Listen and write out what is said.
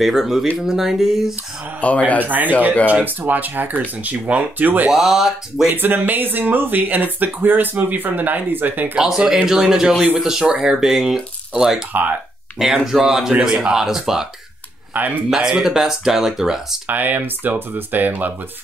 Favorite movie from the 90s? Oh my God, I'm trying to get so good. Jinkx to watch Hackers, and she won't do it. What? Wait. It's an amazing movie, and it's the queerest movie from the 90s, I think. Also, Angelina Jolie with the short hair being, like, hot. Really Androgynous and hot as fuck. Mess with the best, die like the rest. I am still to this day in love with